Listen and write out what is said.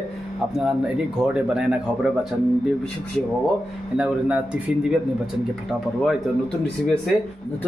Apni khan eni ghor te banai na khabo pare, bacha khan bi bishi khushi hobo. Ena kurina tiffin te bi apni bacha khan ke pathabo paribo. Etu notun recipe ase. Notun.